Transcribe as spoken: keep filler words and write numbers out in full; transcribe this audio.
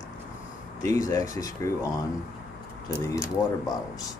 These actually screw on to these water bottles.